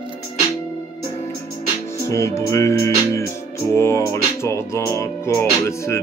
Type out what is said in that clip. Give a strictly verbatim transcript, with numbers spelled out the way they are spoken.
Sombre histoire, l'histoire d'un corps laissé.